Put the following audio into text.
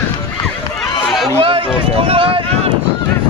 But it's leave and go again.